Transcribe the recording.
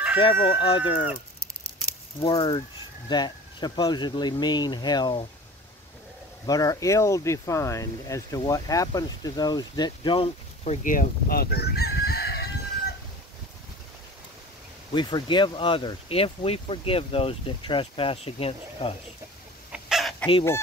Several other words that supposedly mean hell, but are ill-defined as to what happens to those that don't forgive others. We forgive others. If we forgive those that trespass against us, He will